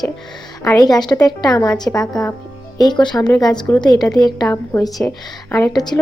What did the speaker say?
আর এই গাছটাতে একটা আম আছে, পাকা আম। এই সামনের গাছগুলোতে এটা দিয়ে একটা আম হয়েছে। আর একটা ছিল।